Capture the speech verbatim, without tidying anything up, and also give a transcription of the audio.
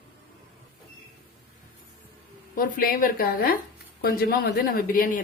ஒரு ஃப்ளேவருக்காக கொஞ்சமாக வந்து நம்ம பிரியாணி.